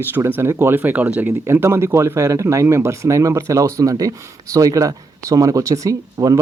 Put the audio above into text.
Students అనేది qualify కావడం జరిగింది. ఎంతమంది క్వాలిఫై అయ్యారంటే 9 మెంబర్స్. 9 మెంబర్స్ ఎలా వస్తుందంటే, సో ఇక్కడ మనకు వచ్చేసి 1.